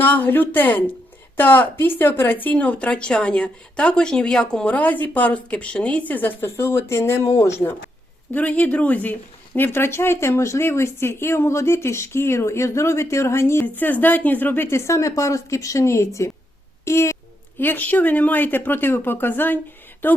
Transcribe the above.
На глютен та післяопераційного втрачання. Також ні в якому разі паростки пшениці застосовувати не можна. Дорогі друзі, не втрачайте можливості і омолодити шкіру, і оздоровити організм. Це здатні зробити саме паростки пшениці. І якщо ви не маєте противопоказань, то